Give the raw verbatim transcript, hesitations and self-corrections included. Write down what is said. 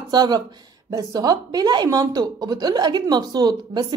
اتصرف. بس هوب بيلاقي مامته وبتقول له أكيد مبسوط بس.